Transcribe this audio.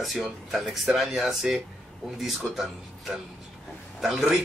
Tan extraña hace un disco tan, tan, tan rico.